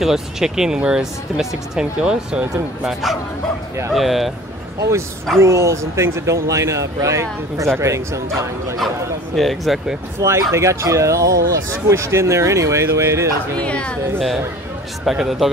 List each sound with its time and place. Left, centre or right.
0.0 s speech: centre
2.8 s speech: centre
5.4 s speech: right
9.4 s speech: centre
10.2 s speech: right
13.6 s speech: centre
15.0 s speech: centre